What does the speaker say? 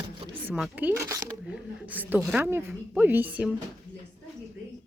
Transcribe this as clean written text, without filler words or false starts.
Смаки 100 грамів по 8.